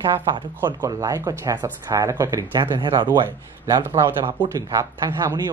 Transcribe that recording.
ครับฝากทุกคนกดไลค์กดแชร์ Subscribe และกดกระดิ่งแจ้งเตือนให้เราด้วย แล้วเราจะมาพูดถึงครับทั้ง Harmony.